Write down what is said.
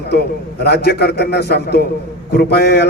सांगतो, राज्यकर्त्यांना सांगतो, कृपया याला.